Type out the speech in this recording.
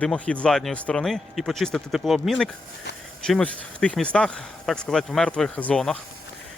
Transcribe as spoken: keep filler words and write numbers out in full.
Димохід з задньої сторони і почистити теплообмінник чимось в тих містах, так сказати, в мертвих зонах.